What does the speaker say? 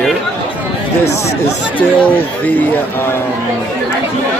This is still the